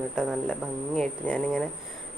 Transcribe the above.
കേട്ടോ. നല്ല ഭംഗിയായിട്ട് ഞാനിങ്ങനെ.